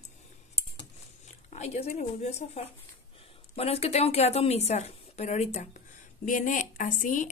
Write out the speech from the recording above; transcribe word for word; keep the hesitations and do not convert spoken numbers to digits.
Ay, ya se le volvió a zafar. Bueno, es que tengo que atomizar, pero ahorita viene así.